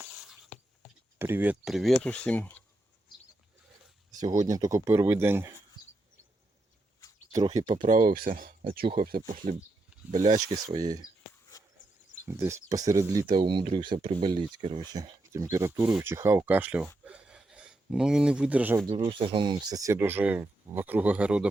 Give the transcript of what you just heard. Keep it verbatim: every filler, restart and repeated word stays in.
Привіт, привіт усім. Сьогодні тільки перший день трохи поправився, очухався після болячки своєї. Десь посеред літа умудрився приболіти, короче. Температуру, чихав, кашляв. Ну і не видержав, дивлюся, що он сусід уже вокруг огорода.